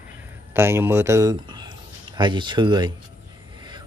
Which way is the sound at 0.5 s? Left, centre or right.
Centre.